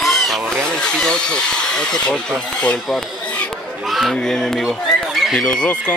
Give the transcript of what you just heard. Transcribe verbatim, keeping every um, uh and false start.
Pavo reales pido ocho, ocho por el par. Por el par. Sí. Muy bien, mi amigo. ¿Y los roscón?